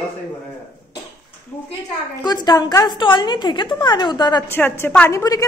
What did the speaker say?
कुछ ढंग का स्टॉल नहीं थे क्या तुम्हारे उधर? अच्छे अच्छे पानीपुरी के।